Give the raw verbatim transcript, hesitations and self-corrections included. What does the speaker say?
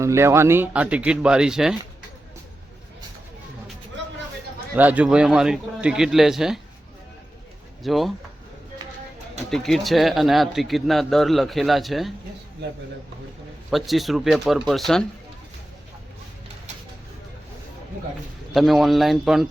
લેવાની આ ટિકિટ બારી છે. રાજુભાઈ અમારી ટિકિટ લે છે. જો, આ ટિકિટ છે અને આ ટિકિટના દર લખેલા છે, પચીસ રૂપિયા પર પર્સન. તમે ઓનલાઈન પણ.